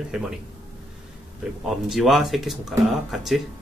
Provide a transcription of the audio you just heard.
Hammering. 그리고 엄지와 새끼손가락 같이.